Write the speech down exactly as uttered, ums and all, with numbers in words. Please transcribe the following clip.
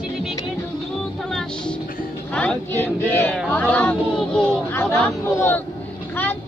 Чечилбеген улуу талаш. Канткенде адам уулу адам болот?.